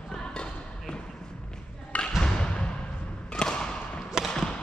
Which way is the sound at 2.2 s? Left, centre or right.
Left.